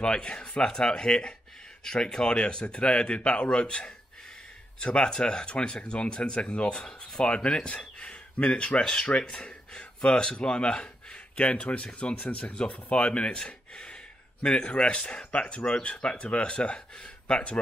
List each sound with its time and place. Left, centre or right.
0.0 s speech: centre